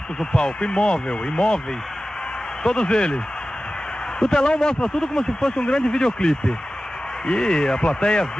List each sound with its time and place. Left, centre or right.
0.2 s speech: left
2.6 s speech: left
4.2 s speech: centre